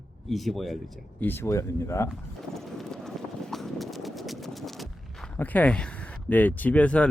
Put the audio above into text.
25야드죠. 25야드입니다. 오케이. 네, 집에서.